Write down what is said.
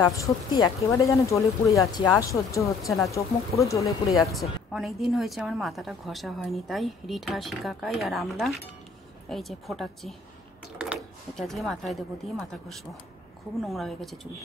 সত্যি একেবারে যেন জ্বলে পুড়ে যাচ্ছি, আর সহ্য হচ্ছে না, চোখ মুখ পুরো জ্বলে পুড়ে যাচ্ছে। অনেক দিন হয়েছে আমার মাথাটা ঘষা হয়নি, তাই রিঠা, শিকাকাই আর আমলা এই যে ফোটাচ্ছি, এটা দিয়ে মাথায় দেবো, দিয়ে মাথা ঘষবো। খুব নোংরা হয়ে গেছে চুল।